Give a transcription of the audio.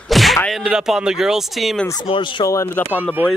I ended up on the girls' team and S'mores Troll ended up on the boys'